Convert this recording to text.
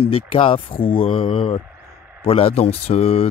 Des cafres ou voilà, dans ce